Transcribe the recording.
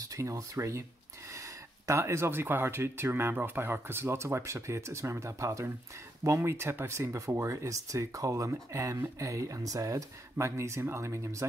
Between all three. That is obviously quite hard to remember off by heart because lots of white precipitates, it's remember that pattern. One wee tip I've seen before is to call them M, A and Z, magnesium, aluminium, zinc.